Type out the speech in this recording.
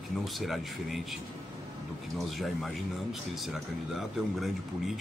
Que não será diferente do que nós já imaginamos, que ele será candidato. É um grande político.